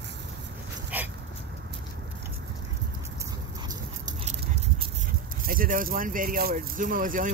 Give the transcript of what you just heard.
I said there was one video where Zuma was the only